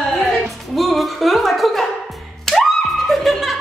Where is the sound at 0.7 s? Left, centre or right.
Centre.